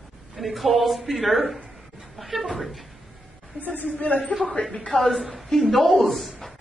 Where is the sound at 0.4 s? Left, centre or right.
Centre.